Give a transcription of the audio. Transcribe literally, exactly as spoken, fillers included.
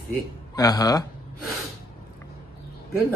Aham.